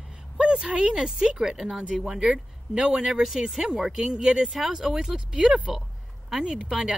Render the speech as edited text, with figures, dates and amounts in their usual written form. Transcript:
What is Hyena's secret? Anansi wondered. No one ever sees him working, yet his house always looks beautiful. I need to find out.